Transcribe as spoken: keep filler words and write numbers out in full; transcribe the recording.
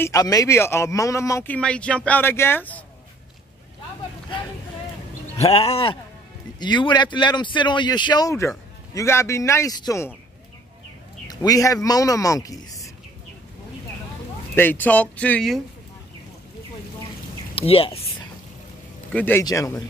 Uh, maybe a, a Mona monkey might jump out, I guess. Ah, you would have to let them sit on your shoulder. You gotta be nice to them. We have Mona monkeys. They talk to you. Yes. Good day, gentlemen.